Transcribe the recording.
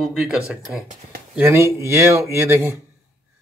भी कर सकते हैं। यानी ये देखें।